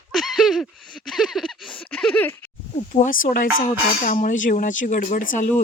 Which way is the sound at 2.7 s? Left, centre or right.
Left.